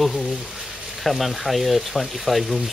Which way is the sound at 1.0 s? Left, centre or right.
Centre.